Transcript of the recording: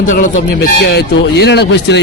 ತಮಗೆ ಮೆಚ್ಚುಗೆ ಆಯಿತು. ಏನ್ ಹೇಳಕ್ ಬಯಸ್ತೀರಾ?